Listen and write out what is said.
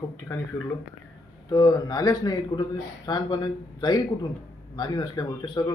खूप ठिकाणी फिरलो तर नाल्याच नाही कुठं तरी. सांडपाणी जाईल कुठून नाली नसल्यामुळे ते सगळं.